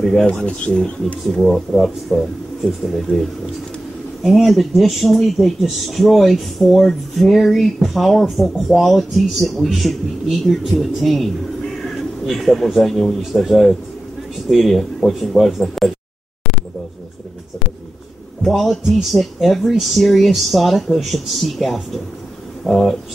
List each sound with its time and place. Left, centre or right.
0.0 s speech: centre
0.3 s speech: centre
1.2 s speech: centre
4.2 s speech: centre
18.4 s speech: centre